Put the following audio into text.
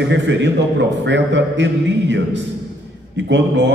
Referindo ao profeta Elias. E quando nós